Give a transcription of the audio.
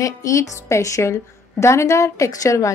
Eid special दानेदार texture वाले।